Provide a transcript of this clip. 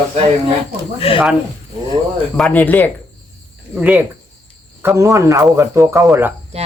ใส่ไหม อัน โอ้ย บัดนี้เลขคำนวณเอากับตัวเก่าล่ะ จ้